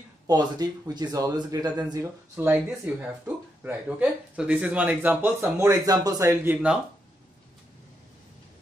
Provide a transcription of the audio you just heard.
Positive, which is always greater than 0. So like this you have to write. Okay, so this is one example. Some more examples I will give now.